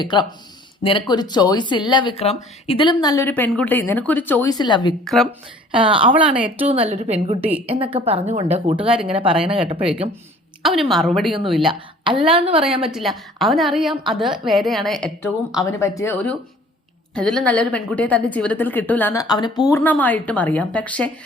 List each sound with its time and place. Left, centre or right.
0.0 s speech: centre
5.0 s a woman's voice: centre
5.7 s a woman's voice: centre
8.9 s a woman's voice: centre
9.6 s a woman's voice: centre
10.6 s a woman's voice: centre
12.3 s a woman's voice: centre
12.8 s a woman's voice: centre